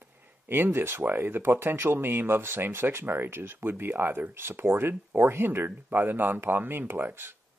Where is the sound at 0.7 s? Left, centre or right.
Right.